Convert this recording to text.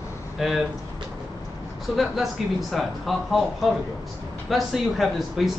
And so let's give insight how it works. Let's say you have this base.